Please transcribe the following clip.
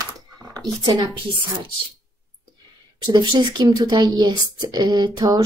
i chce napisać. Przede wszystkim tutaj jest to,